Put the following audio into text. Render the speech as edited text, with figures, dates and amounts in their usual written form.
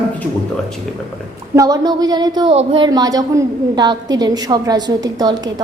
আমি কিছু বলতে পারছি না এ ব্যাপারে। নবান্ন অভিযানে তো অভয়ের মা যখন ডাক দিলেন সব রাজনৈতিক দলকে,